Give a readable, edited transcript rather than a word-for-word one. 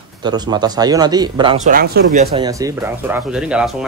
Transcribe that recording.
Terus mata sayur nanti berangsur-angsur biasanya sih, berangsur-angsur, jadi nggak langsung.